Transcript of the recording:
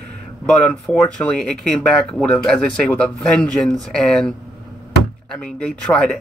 But unfortunately, it came back with, as they say, with a vengeance. And I mean, they tried